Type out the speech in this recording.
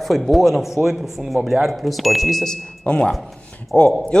Foi boa, não foi para o fundo imobiliário, para os cotistas? Vamos lá. Ó, eu